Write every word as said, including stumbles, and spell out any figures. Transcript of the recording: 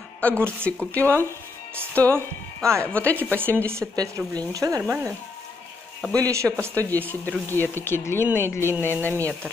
Огурцы купила. сто. А, вот эти по семьдесят пять рублей. Ничего, нормально? А были еще по сто десять другие, такие длинные-длинные на метр.